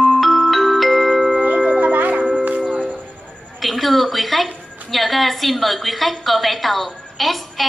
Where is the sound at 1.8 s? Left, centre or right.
Right.